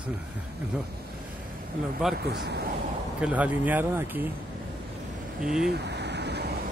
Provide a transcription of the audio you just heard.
En los barcos que los alinearon aquí y.